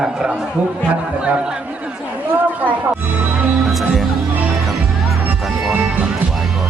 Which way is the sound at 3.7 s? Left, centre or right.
Centre.